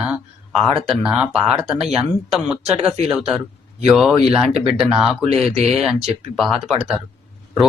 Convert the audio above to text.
ఆడుతున్నా పాడుతున్నా ఎంత ముచ్చటగా ఫీల్ అవుతారు. అయ్యో ఇలాంటి బిడ్డ నాకు లేదే అని చెప్పి బాధపడతారు.